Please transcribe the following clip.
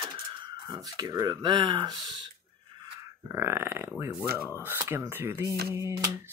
Let's get rid of this. Alright, we will skim through these.